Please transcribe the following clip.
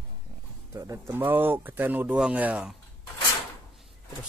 Tu dah tembau kita nudung ya. Terus.